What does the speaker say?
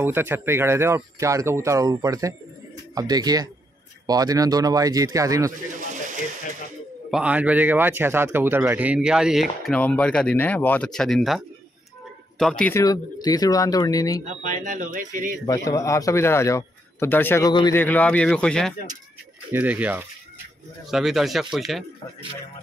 कबूतर छत पे ही खड़े थे और 4 कबूतर और ऊपर थे। अब देखिए बहुत इन्होंने दोनों भाई जीत के हसीन। 5 बजे के बाद 6-7 कबूतर बैठे हैं इनके। आज 1 नवंबर का दिन है, बहुत अच्छा दिन था। तो अब तीसरी उड़ान तो उड़नी नहीं, फाइनल हो गई सीरीज बस। तो आप सब इधर आ जाओ। तो दर्शकों को भी देख लो आप, ये भी खुश हैं। ये देखिए आप, सभी दर्शक खुश हैं।